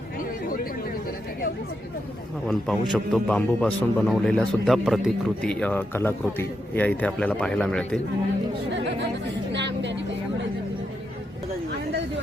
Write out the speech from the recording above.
आपण पाहू शकतो बांबूपासून बनवलेल्या सुद्धा प्रतिकृती, कलाकृती या इथे आपल्याला पाहायला मिळतील.